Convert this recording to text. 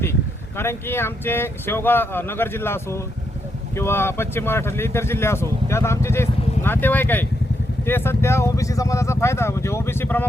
कारण की आमचे शेवगाव नगर जिल्हा असो किंवा पश्चिम महाराष्ट्रातले इतर जिल्हे असो, त्यात आमचे जे नातेवाईक आहे ते सध्या ओबीसी समाजाचा फायदा म्हणजे ओबीसी प्रमाण.